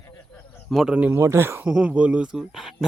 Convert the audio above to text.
મોટરની મોટર હું બોલું છું.